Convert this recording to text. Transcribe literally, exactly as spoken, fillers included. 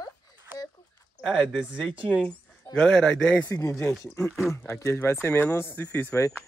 É, desse jeitinho, hein? Galera, a ideia é a seguinte, gente. Aqui vai ser menos difícil, vai.